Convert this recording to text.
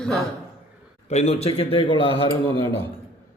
അപ്പം ഇന്ന് ഉച്ചക്കത്തേക്കുള്ള ആഹാരം എന്ന് പറഞ്ഞാൽ കേട്ടോ.